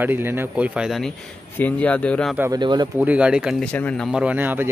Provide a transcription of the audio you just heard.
गाड़ी लेने का कोई फ़ायदा नहीं। CNG आप देख रहे हो यहाँ पे अवेलेबल है, पूरी गाड़ी कंडीशन में नंबर 1 है। यहाँ पे।